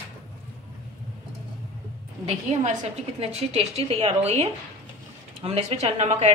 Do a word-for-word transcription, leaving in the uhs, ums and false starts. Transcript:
देखिए हमारी सब्जी कितनी अच्छी टेस्टी तैयार हो गई है। हमने इसमें चंद नमक ऐड।